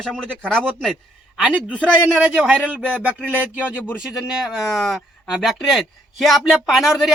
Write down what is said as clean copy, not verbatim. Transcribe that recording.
कशामुळे ते खराब होत नाहीत. आणि दुसरा येणाऱ्या जे व्हायरल बॅक्टेरिया आहेत किंवा जे बुरशीजन्य बॅक्टेरिया आहेत, हे आपल्या पानावर जरी